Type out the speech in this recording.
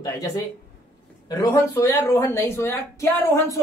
होता है। जैसे रोहन सोया, रोहन नहीं सोया, क्या रोहन।